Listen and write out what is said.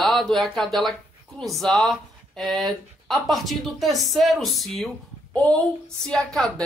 É a cadela cruzar a partir do terceiro cio, ou se a cadela.